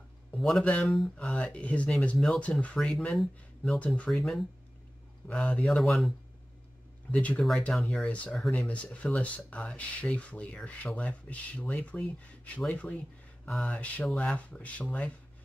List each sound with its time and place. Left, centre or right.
0.4 s speech: centre
1.1 s speech: centre
2.1 s speech: centre
2.6 s speech: centre
3.1 s speech: centre
3.8 s speech: centre
4.1 s speech: centre
5.3 s speech: centre
5.7 s speech: centre
7.1 s speech: centre
7.7 s speech: centre
8.5 s speech: centre